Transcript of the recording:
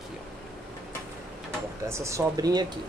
Aqui, ó. Vou cortar essa sobrinha aqui.